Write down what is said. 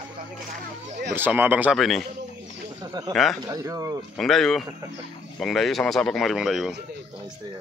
Bersama Abang siapa ini? Hah? Dayu. Bang Dayu. Bang Dayu sama siapa kemari, Bang Dayu? Sama istri ya.